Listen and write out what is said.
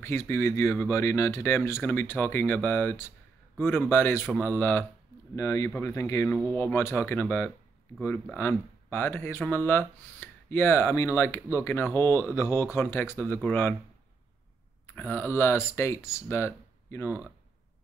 Peace be with you, everybody. Now today I'm just going to be talking about good and bad is from Allah. Now you're probably thinking, what am I talking about? Good and bad is from Allah? Yeah, I mean, like, look, in the whole context of the Quran, Allah states that, you know,